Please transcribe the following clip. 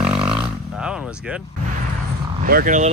That one was good. Working a little.